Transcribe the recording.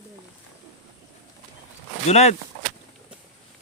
Junaid.